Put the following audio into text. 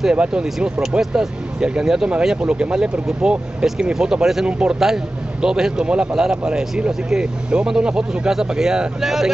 Debate donde hicimos propuestas y al candidato Magaña por lo que más le preocupó es que mi foto aparece en un portal. Dos veces tomó la palabra para decirlo, así que le voy a mandar una foto a su casa para que ya la tenga.